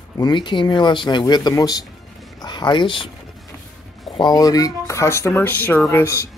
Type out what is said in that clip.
When we came here last night, we had the most highest quality customer service.